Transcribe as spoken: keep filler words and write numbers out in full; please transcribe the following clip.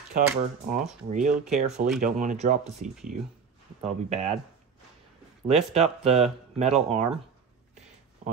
Cover off real carefully. Don't want to drop the C P U. That'll be bad. Lift up the metal arm.